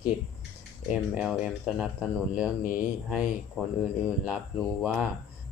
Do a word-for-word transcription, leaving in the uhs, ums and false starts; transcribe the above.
กิจ เอ็ม แอล เอ็ม สนับสนุนเรื่องนี้ให้คนอื่น ๆ รับรู้ว่า